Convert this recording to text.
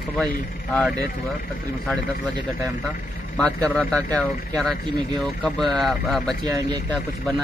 सुबह ही डेथ हुआ, तकरीबन 10:30 बजे का टाइम था। बात कर रहा था क्या कराची में गए हो, कब बच्चे आएंगे, क्या कुछ बना।